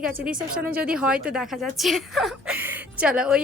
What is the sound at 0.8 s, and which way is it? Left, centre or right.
Speech, centre.